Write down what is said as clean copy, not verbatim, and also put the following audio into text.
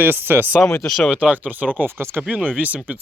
СЦ, самий дешевий трактор 40 з кабіною, 8500.